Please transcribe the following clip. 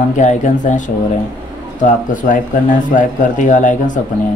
के आइकन्स हैं शो हो रहे हैं, तो आपको स्वाइप करना है। स्वाइप करते ही all icons open.